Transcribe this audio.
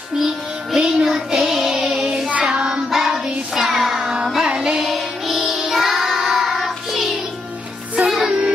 Vinute Shambhavi Shyamale Meenakshi.